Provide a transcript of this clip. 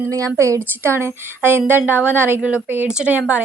ഞാൻ പേടിച്ചിട്ടാണ്, അത് എന്താ ഉണ്ടാവുകയെന്ന് അറിയില്ലല്ലോ, പേടിച്ചിട്ട് ഞാൻ.